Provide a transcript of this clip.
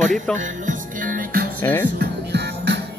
Favorito. ¿Eh?